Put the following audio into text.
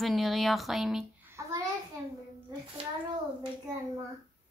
ונריה חיימי. אבל איך הם בכלל לא בגן מה?